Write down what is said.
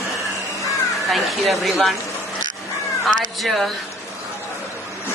Thank you everyone. आज।